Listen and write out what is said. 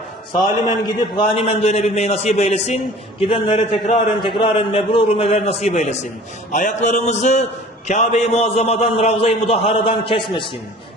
Salimen gidip ganimen dönebilmeyi nasip eylesin. Gidenlere tekraren tekraren mebrur umreler nasip eylesin. Ayaklarımızı Kabe-i Muazzama'dan, Ravza-i Mutahhara'dan kesmesin.